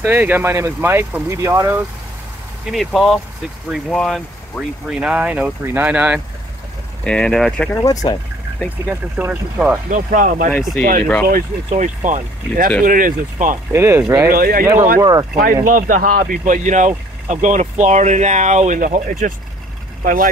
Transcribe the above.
Hey, again, my name is Mike from WeBe Autos. Give me a call, 631-339-0399, and check out our website. Thanks again for showing us your car. No problem. Nice seeing you, bro. It's always fun. That's You too. What it is. It's fun. It is, right? Really, you know what? Never work. I love the hobby, but you know, I'm going to Florida now, and the whole, it's just my life.